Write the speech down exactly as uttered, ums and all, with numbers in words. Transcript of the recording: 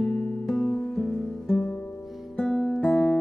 (no speech)